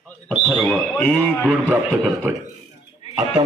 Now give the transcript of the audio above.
अथर्व एक गुण प्राप्त करतोय आता.